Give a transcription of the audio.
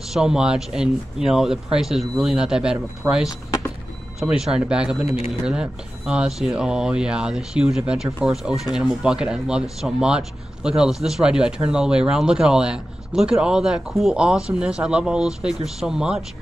So much, and you know, the price is really not that bad of a price. Somebody's trying to back up into me, you hear that? Let's see. Oh yeah, the huge Adventure Force Ocean Animal Bucket. I love it so much. Look at all this. This is what I do. I turn it all the way around. Look at all that. Look at all that cool awesomeness. I love all those figures so much.